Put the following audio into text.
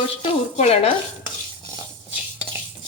ಅಷ್ಟು ಹುರ್ಕೊಳ್ಳೋಣ.